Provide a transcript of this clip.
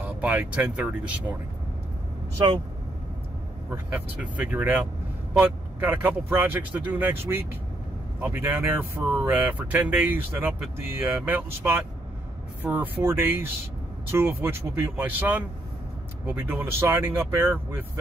By 10:30 this morning. So we're gonna have to figure it out. But got a couple projects to do next week. I'll be down there for 10 days, then up at the mountain spot for 4 days, two of which will be with my son. We'll be doing the siding up there with